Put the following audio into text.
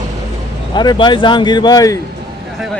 আরে ভাই জাহাঙ্গীর ভাই।